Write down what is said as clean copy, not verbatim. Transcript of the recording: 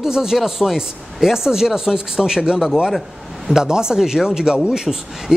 Todas as gerações, essas gerações que estão chegando agora, da nossa região de gaúchos,